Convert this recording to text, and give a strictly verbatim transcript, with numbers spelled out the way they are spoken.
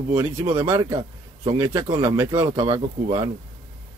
Buenísimos de marca, son hechas con las mezclas de los tabacos cubanos.